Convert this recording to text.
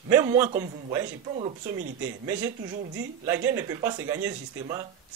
Même moi, comme vous me voyez, je prends l'option militaire. Mais j'ai toujours dit, la guerre ne peut pas se gagner justement.